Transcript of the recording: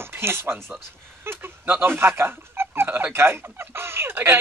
Pierce one's lips. Not pucker. Okay? Okay.